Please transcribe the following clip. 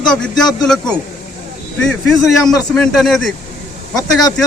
విద్యార్థులకు fee reimbursement అనేది కొత్తగా.